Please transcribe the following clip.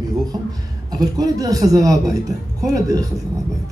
מירוחם, אבל כל הדרך חזרה הביתה, כל הדרך חזרה הביתה.